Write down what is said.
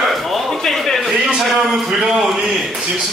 개인 촬영은 불가하오니 지금.